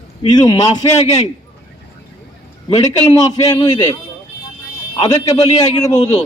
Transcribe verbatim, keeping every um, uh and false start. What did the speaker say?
ಇದು mafia gang, medical ಮಾಫಿಯಾನೂ ಇದೆ, ಅದಕ್ಕೆ ಬಲಿಯಾಗಿರಬಹುದು.